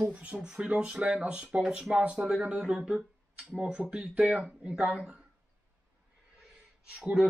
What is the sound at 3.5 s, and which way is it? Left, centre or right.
Speech, right.